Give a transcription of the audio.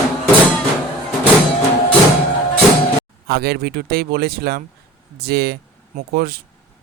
আগের ভিডিওতেই বলেছিলাম যে মুখোশ।